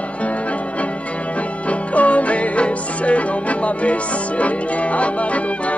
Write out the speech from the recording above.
Come se non m'avesse amato mai.